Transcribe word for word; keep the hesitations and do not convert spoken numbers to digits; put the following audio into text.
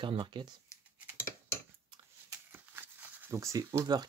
Card Market. Donc c'est Over.